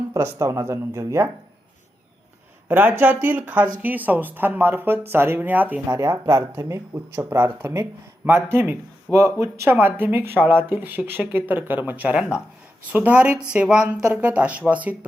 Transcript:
प्रस्तावना जाणून घेऊया. राज्यातील खाजगी संस्थांमार्फत चालविण्यात येणाऱ्या प्राथमिक, उच्च प्राथमिक, माध्यमिक व उच्च माध्यमिक शाळातील शिक्षकेतर कर्मचाऱ्यांना सुधारित सेवांतर्गत आश्वासित.